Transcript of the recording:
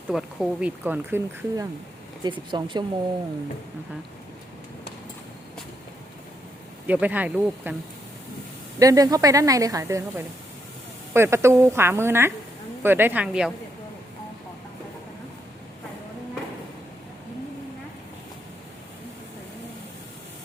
ตรวจโควิดก่อนขึ้นเครื่อง 72 ชั่วโมงนะคะ เดี๋ยวไปถ่ายรูปกัน เดินเดินเข้าไปด้านในเลยค่ะ เดินเข้าไปเลย เปิดประตูขวามือนะ เปิดได้ทางเดียว เอาขอตังค์ไปแล้วกันนะ ถ่ายโน้นนึงนะ ยิ้มนิดนึงนะ ยิ้มสวยๆนิดนึง